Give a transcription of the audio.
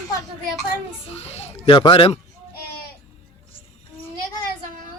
Patladı yapar mısın? Yaparım. Ne kadar zaman alır?